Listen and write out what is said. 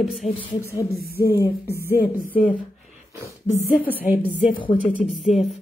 صعيب صعيب صعيب بزاف بزاف بزاف بزاف، صعيب بزاف خواتاتي بزاف.